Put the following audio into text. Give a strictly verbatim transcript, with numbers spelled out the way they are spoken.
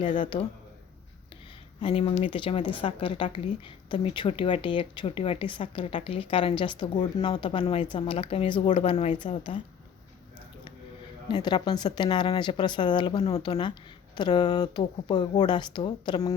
जातो. आणि मग मी त्याच्यामध्ये साखर टाकली. तर मी छोटी वाटी, एक छोटी वाटी साखर टाकली, कारण जास्त गोड नव्हता बनवायचा मला, कमीच गोड बनवायचा होता. नाहीतर आपण सत्यनारायणाच्या प्रसादाला बनवतो ना, तर तो खूप गोड असतो. तर मग.